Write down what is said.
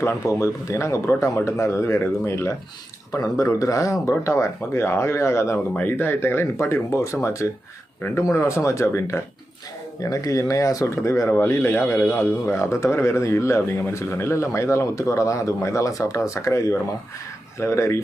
போகும்போது பார்த்தீங்கன்னா அங்கே புரோட்டா மட்டும்தான் இருந்தது, வேறு எதுவுமே இல்லை. அப்போ நண்பர் ஒருத்தர், புரோட்டாவா, நமக்கு ஆகவே ஆகாது, நமக்கு மைதா ஐட்டங்களே நிப்பாட்டி ரொம்ப வருஷமாச்சு, 2-3 வருஷமாச்சு அப்படின்ட்டார். எனக்கு என்னையா சொல்கிறது, வேறு வழி இல்லையா, வேறு எதுவும் அதுவும் அதை தவிர வேறு எதுவும் இல்லை அப்படிங்கிற மாதிரி சொல்லி சொன்னேன். இல்லை இல்லை, மைதாலாம் ஒத்துக்கு வராதான், அது மைதாலாம் சாப்பிட்டா சர்க்கரை வியாதி வருமா, அதில் வேறு.